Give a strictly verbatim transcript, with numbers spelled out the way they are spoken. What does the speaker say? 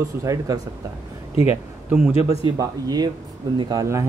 Suicide कर सकता है, ठीक है। तो मुझे बस ये ये निकालना है।